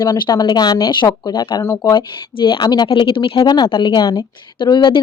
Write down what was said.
মানুষটা আমার লেগে আনে শখ করে, কারণ ও কয় যে আমি না খাইলে কি তুমি খাইবা না, তার লেগে আনে। তো রবিবার দিন।